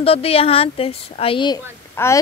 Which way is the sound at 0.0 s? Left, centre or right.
Left.